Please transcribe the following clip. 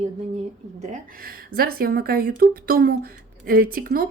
З'єднання йде. Зараз я вмикаю YouTube, тому ці кнопки.